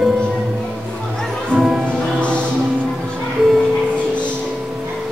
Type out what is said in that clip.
(no speech)